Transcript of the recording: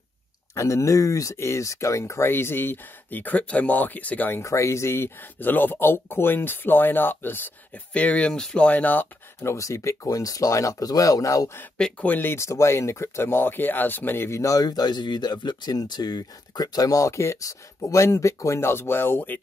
And the news is going crazy. The crypto markets are going crazy. There's a lot of altcoins flying up. There's Ethereum's flying up, and obviously Bitcoin's flying up as well. Now, Bitcoin leads the way in the crypto market, as many of you know, those of you that have looked into the crypto markets. But when Bitcoin does well, it